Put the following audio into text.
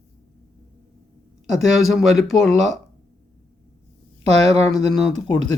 അത്യാവശ്യം വലിപ്പമുള്ള ടയറാണ് ഇതിനകത്ത് കൊടുത്തിരിക്കുന്നത്.